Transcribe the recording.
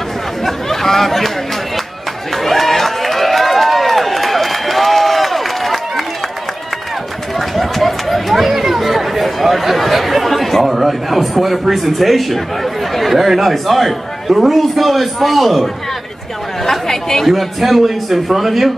All right, that was quite a presentation. Very nice. All right, the rules go as follows. Okay, thank you. You have 10 links in front of you.